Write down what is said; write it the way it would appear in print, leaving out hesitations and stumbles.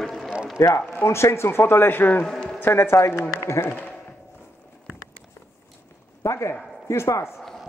Ja, und schön zum Fotolächeln, Zähne zeigen. Danke, viel Spaß.